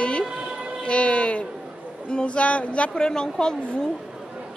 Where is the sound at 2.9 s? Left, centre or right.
Centre.